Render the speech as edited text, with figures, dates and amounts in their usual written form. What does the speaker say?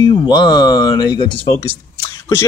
There you go, just focused. Of course, you